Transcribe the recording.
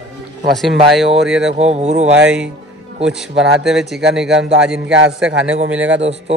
वसीम भाई और ये देखो भूरू भाई कुछ बनाते हुए चिकन विकन, तो आज इनके हाथ से खाने को मिलेगा दोस्तों।